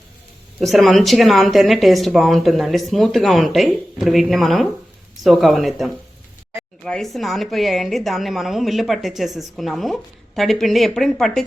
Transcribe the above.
చూసారా, మంచిగా నానితేనే టేస్ట్ బాగుంటుందండి, స్మూత్గా ఉంటాయి. ఇప్పుడు వీటిని మనం సోక్ అవనిద్దాం. రైస్ నానిపోయాయండి. దాన్ని మనము మిల్లు పట్టించేసేసుకున్నాము. తడిపిండి ఎప్పుడైనా.